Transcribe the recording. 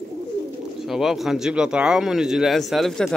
شباب خلينا نجيب له طعام ونجي لأن سالفته.